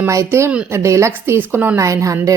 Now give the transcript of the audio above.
మేమైతే డీలక్స్ తీసుకున్నాం 900.